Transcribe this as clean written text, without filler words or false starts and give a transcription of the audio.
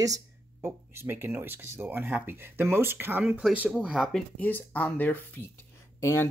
Is, oh, he's making noise because he's a little unhappy. The most common place it will happen is on their feet. And